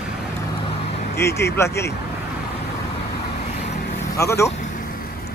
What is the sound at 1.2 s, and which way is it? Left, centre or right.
Speech, centre.